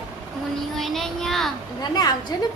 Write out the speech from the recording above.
હું નહીં હોય ને અહીંયા. ના ના, આવજે ને.